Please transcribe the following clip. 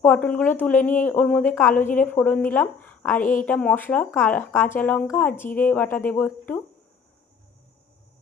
পটলগুলো তুলে নিয়ে ওর মধ্যে কালো জিরে ফোড়ন দিলাম, আর এইটা মশলা, কাঁচা লঙ্কা আর জিরে বাটা দেবো একটু।